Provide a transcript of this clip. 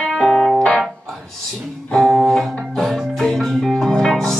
Al si moia, al teni.